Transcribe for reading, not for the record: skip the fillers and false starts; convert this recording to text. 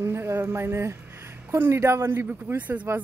Meine Kunden, die da waren, liebe Grüße. Es war